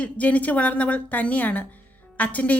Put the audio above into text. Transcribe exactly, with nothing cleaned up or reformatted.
ജനിച്ചു വളർന്നവൾ തന്നെയാണ്. അച്ഛന്റെ.